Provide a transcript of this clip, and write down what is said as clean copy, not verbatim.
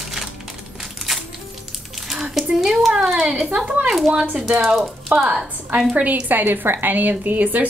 It's a new one. It's not the one I wanted though, but I'm pretty excited for any of these. There's